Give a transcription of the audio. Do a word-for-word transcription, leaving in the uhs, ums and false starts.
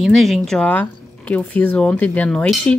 Gente, ó, que eu fiz ontem de noite.